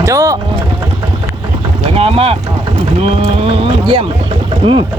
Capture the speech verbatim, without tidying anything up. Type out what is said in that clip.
โจ สวยงามมากอื้อหือเยี่ยม อืม